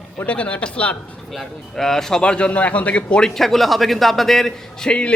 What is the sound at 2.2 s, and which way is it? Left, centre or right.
Speech, centre.